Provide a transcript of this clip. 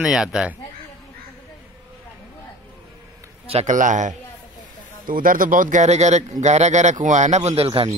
नहीं आता है, चकला है। तो उधर तो बहुत गहरे गहरे गहरा गहरा कुआं है ना बुंदेलखंड।